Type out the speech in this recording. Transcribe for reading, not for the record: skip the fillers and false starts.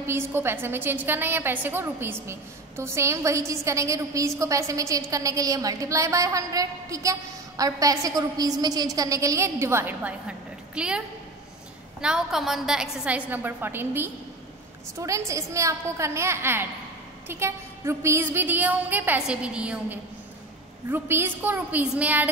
Rupees को पैसे में चेंज करना है या पैसे को रुपीज़ में, तो सेम वही चीज़ करेंगे। रुपीज़ को पैसे में चेंज करने के लिए मल्टीप्लाई बाय 100, ठीक है, और पैसे को रुपीज़ में चेंज करने के लिए divide by 100। Clear? Now come on the exercise number 14B। Students, इसमें आपको करने हैं ऐड, ठीक है। रुपीज़ भी दिए होंगे, पैसे भी दिए होंगे। रुपीज़ को रुपीज़ में ऐड।